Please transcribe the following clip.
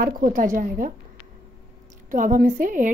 Dark होता जाएगा। तो अब हम इसे